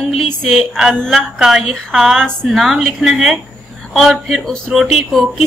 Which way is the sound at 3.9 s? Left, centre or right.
Centre.